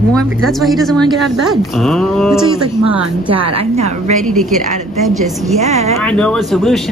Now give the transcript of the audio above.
Warm. That's why he doesn't want to get out of bed. Oh. That's why he's like, Mom, Dad, I'm not ready to get out of bed just yet. I know a solution.